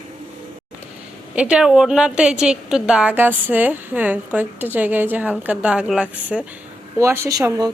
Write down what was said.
এটার ওড়নাতে যে একটু দাগ আছে, হ্যাঁ কয়েকটা জায়গায় যে হালকা দাগ লাগছে, ওয়াশে সম্ভব।